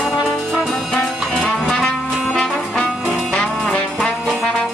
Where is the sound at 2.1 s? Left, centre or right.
Centre.